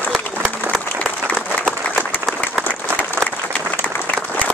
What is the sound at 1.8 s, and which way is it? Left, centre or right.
Applause, left.